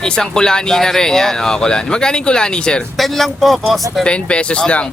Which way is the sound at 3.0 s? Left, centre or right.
Centre.